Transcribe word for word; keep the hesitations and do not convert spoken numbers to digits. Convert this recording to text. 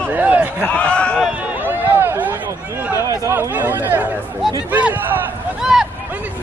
Давай, давай, o'yna.